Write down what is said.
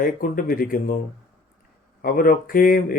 കൊണ്ടുമിരിക്കുന്നു. അവരൊക്കെയും.